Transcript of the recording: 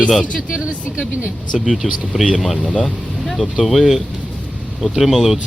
214 кабінет. Це бютівська приймальня, да? Да. Тобто ви отримали оцю.